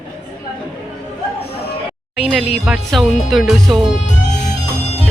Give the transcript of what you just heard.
Finally ಬರ್ಸ ಉಂತುಂಡು. So.